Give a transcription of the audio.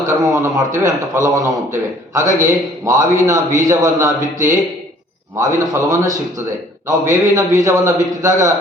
ಕರ್ಮವನ್ನು ಮಾಡ್ತೇವೆ ಅಂತ ಫಲವನ್ನು ಉಣ್ತೇವೆ. ಹಾಗಾಗಿ ಮಾವಿನ ಬೀಜವನ್ನು ಬಿತ್ತಿ ಮಾವಿನ ಫಲವನ್ನು ಸಿಗ್ತದೆ. ನಾವು ಬೇವಿನ ಬೀಜವನ್ನು ಬಿತ್ತಿದಾಗ.